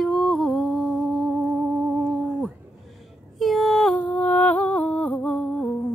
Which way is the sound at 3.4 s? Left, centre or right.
Centre.